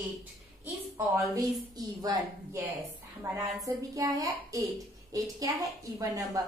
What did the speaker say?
8 is always even. Yes, हमारा answer भी क्या है? 8. 8 क्या है? Even number.